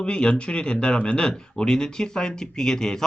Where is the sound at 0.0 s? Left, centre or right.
Centre.